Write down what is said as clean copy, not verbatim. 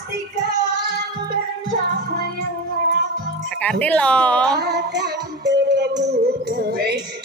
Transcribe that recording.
Kak Kartilo.